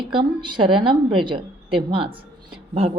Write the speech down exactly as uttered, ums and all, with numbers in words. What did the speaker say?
शरणम व्रज. तेव्हाच. भागवत.